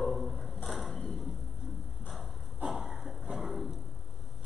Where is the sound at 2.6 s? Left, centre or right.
Centre.